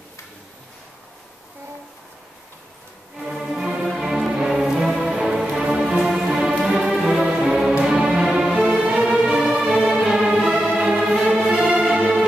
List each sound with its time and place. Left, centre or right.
3.3 s music: centre
8.7 s music: right
9.2 s music: centre
11.7 s music: right